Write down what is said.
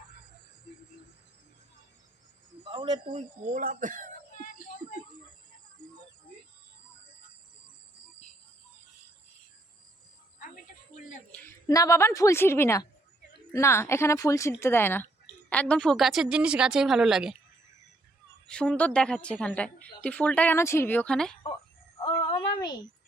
বাবুলে তুই গোলাপ। না বাবান, ফুল ছিঁড়বি না, না এখানে ফুল ছিঁড়তে দেয় না একদম। ফুল গাছের জিনিস গাছেই ভালো লাগে। সুন্দর দেখাচ্ছে এখানটায়। তুই ফুলটা কেন ছিঁড়বি ওখানে? ও মামি।